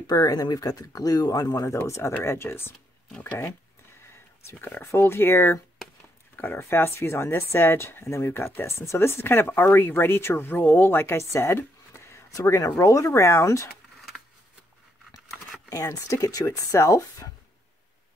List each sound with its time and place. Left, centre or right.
0.0 s speech: left
1.9 s speech: left
4.5 s speech: left
12.3 s speech: left
15.7 s speech: left